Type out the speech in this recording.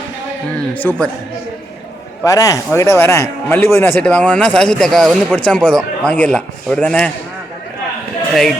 Super. வரேன், உங்ககிட்ட வரேன். மல்லி புதினா செட்டு வாங்கணுன்னா சரஸ்வதி அக்கா வந்து பிடிச்சா போதும், வாங்கிடலாம். அப்படி தானே? ரைட்.